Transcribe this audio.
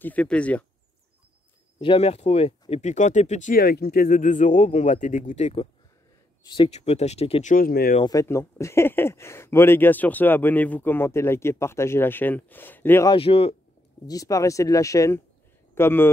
qui fait plaisir. Jamais retrouvé. Et puis quand t'es petit avec une pièce de 2 euros, bon bah t'es dégoûté quoi. Tu sais que tu peux t'acheter quelque chose, mais en fait non. Bon les gars, sur ce, abonnez-vous, commentez, likez, partagez la chaîne. Les rageux disparaissaient de la chaîne. Comme